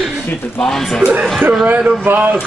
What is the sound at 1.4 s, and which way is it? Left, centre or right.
Speech, right.